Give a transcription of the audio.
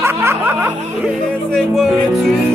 Say what you.